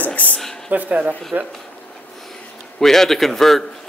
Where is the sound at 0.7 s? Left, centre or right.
Right.